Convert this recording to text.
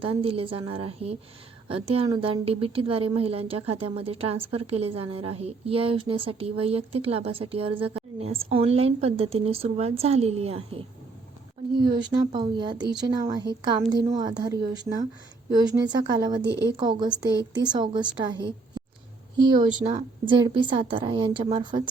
अनुदान दिले जाणार आहे. ते अनुदान DBTद्वारे महिलांच्या खात्यामध्ये ट्रान्सफर केले जाणार आहे. या योजनेसाठी वैयक्तिक लाभासाठी अर्ज करण्यास ऑनलाईन पद्धतीने सुरुवात झालेली आहे. आपण ही योजना पाहूयात. हिचे नाव आहे कामधेनू आधार योजना. योजनेचा कालावधी 1 ऑगस्ट ते 31 ऑगस्ट आहे. ही योजना ZP Satara यांच्यामार्फत.